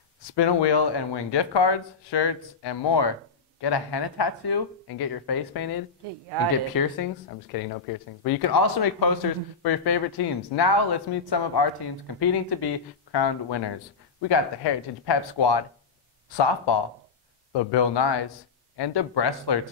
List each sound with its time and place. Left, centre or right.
0.4 s speech: left
6.3 s speech: right
6.7 s speech: left
17.5 s speech: left